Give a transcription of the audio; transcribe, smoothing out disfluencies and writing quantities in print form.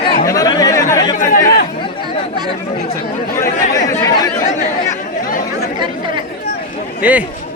ಏ.